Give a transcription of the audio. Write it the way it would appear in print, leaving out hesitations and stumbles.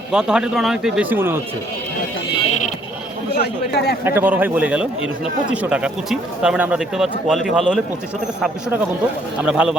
গত হাটের তুলনায় অনেকটাই বেশি মনে হচ্ছে। একটা বড় ভাই বলে গেল এই রসুনটা 2500 টাকা কুচি, তার মানে আমরা দেখতে পাচ্ছি কোয়ালিটি ভালো হলে 2500 থেকে 2600 টাকা পর্যন্ত আমরা ভালো।